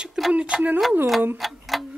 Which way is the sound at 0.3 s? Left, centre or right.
Right.